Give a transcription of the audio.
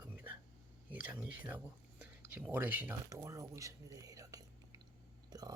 겁니다. 이게 작년 신하고 지금 올해 신화가 또 올라오고 있습니다. 이렇게.